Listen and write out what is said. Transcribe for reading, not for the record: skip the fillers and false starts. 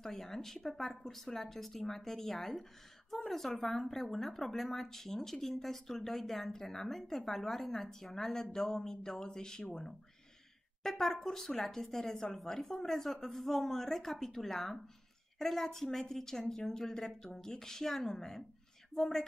Stoian și pe parcursul acestui material vom rezolva împreună problema 5 din testul 2 de antrenament Evaluare Națională 2021. Pe parcursul acestei rezolvări vom recapitula relații metrice în triunghiul dreptunghic și anume vom